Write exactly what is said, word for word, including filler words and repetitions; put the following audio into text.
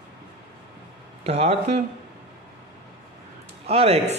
घात are x.